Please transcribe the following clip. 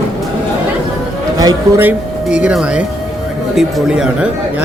കൈക്കൂറയും ഭീകരമായ അടിപൊളിയാണ്. ഞാൻ